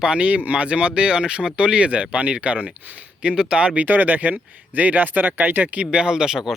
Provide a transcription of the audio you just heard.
পানি মাঝে মধ্যে অনেক সময় তলিয়ে যায় পানির কারণে, কিন্তু তার ভিতরে দেখেন যে এই রাস্তাটা কাইটা কি বেহাল দশা।